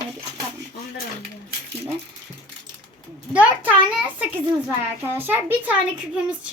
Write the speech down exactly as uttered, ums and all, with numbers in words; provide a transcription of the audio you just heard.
Pardon. Ondan önce. Şimdi dört tane sakızımız var arkadaşlar. Bir tane küpemiz.